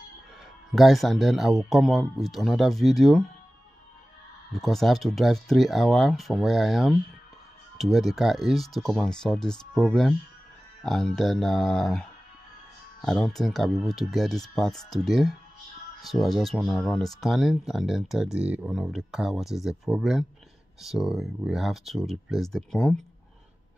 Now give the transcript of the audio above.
Guys, and then I will come up with another video because I have to drive 3 hours from where I am to where the car is to come and solve this problem. And then I don't think I'll be able to get this part today. So I just want to run the scanning and then tell the owner of the car what is the problem. So we have to replace the pump.